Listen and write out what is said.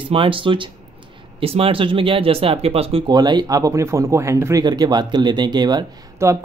Smart switch में क्या है, जैसे आपके पास कोई कॉल आई, आप अपने फ़ोन को हैंड फ्री करके बात कर लेते हैं कई बार, तो आपको।